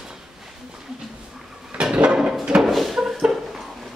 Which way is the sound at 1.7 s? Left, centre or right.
Right.